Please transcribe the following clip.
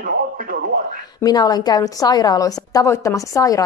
Minä olen käynyt sairaaloissa tavoittamassa sairaita.